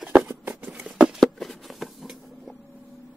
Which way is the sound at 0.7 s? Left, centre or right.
Centre.